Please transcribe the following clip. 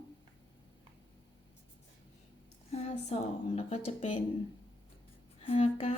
52 แล้วก็จะเป็น 59